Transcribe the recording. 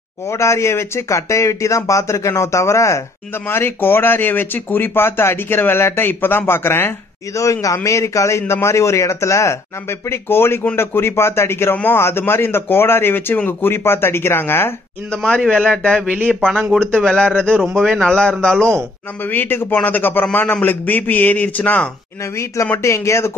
கோடாரியை வச்சு கட்டையை வெட்டி தான் பார்த்துருக்கனோ தவிர இந்த மாதிரி கோடாரியை வச்சு குறி பார்த்து அடிக்கிற விளையாட்டை இப்பதான் பார்க்கறேன். இதோ இங்க அமெரிக்கால இந்த மாதிரி ஒரு இடத்துல நம்ம எப்படி கோழி குண்டை குறி பார்த்து அடிக்கிறோமோ அது மாதிரி இந்த கோடாரியை வச்சு இவங்க குறி பார்த்து அடிக்கிறாங்க. இந்த மாதிரி விளையாட்டை வெளியே பணம் கொடுத்து விளையாடுறது ரொம்பவே நல்லா இருந்தாலும் நம்ம வீட்டுக்கு போனதுக்கு அப்புறமா நம்மளுக்கு பிபி ஏறிடுச்சுன்னா இன்னும் வீட்டுல மட்டும் எங்கேயாவது.